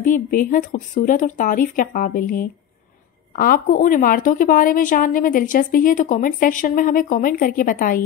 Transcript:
भी बेहद खूबसूरत और तारीफ़ के काबिल हैं। आपको उन इमारतों के बारे में जानने में दिलचस्पी है तो कमेंट सेक्शन में हमें कमेंट करके बताइए।